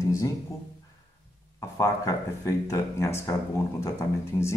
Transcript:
Em zinco. A faca é feita em aço carbono com tratamento em zinco.